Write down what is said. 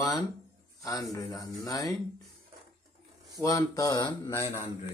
109, 1900.